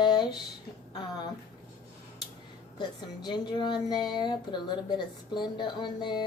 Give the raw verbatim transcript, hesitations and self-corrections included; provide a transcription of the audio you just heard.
Um, put some ginger on there. Put a little bit of Splenda on there.